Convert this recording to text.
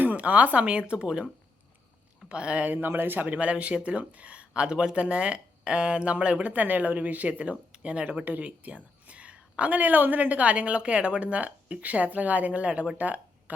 ആ സമയത്ത് പോലും നമ്മൾ ശബരിമല വിഷയത്തിലും അതുപോലെ തന്നെ നമ്മളെവിടെ തന്നെയുള്ള ഒരു വിഷയത്തിലും ഞാൻ ഇടപെട്ട ഒരു വ്യക്തിയാണ്. അങ്ങനെയുള്ള ഒന്ന് രണ്ട് കാര്യങ്ങളിലൊക്കെ ഇടപെടുന്ന, ക്ഷേത്ര കാര്യങ്ങളിൽ ഇടപെട്ട.